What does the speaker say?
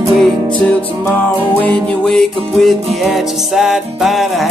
Wait until tomorrow when you wake up with me at your side, buying a